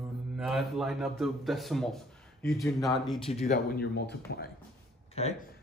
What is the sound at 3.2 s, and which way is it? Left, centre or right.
Speech, centre.